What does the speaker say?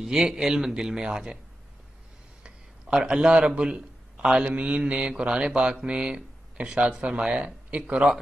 ये इल्म दिल में आ जाए। और अल्लाह रब्बुल आलमीन ने कुरान पाक में इरशाद फरमाया, इक़रा।